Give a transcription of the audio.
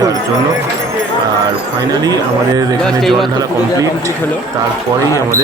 তার জন্য। আর ফাইনালি আমাদের এখানে জল ঢালা কমপ্লিট, তারপরেই আমাদের।